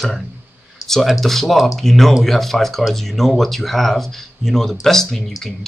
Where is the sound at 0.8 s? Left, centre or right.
Centre.